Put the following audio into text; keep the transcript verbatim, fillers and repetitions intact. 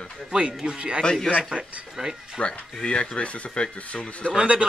Wait, you should activate this you activate- effect, right? Right. He activates this effect as soon as his Wouldn't that be